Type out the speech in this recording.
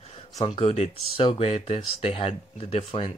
Funko did so great at this. They had the different